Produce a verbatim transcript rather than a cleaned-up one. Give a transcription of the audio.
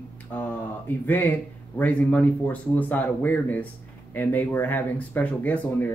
uh, event raising money for suicide awareness, and they were having special guests on there.